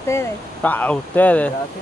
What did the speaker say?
Ustedes. A ustedes.